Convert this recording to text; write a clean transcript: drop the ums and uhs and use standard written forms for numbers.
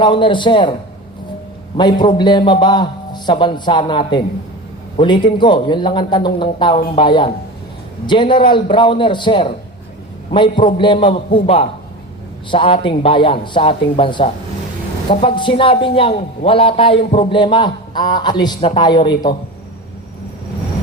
Brawner, sir, may problema ba sa bansa natin? Ulitin ko, yun lang ang tanong ng taong bayan. General Brawner, sir, may problema po ba sa ating bayan, sa ating bansa? Kapag sinabi niyang wala tayong problema, aalis na tayo rito.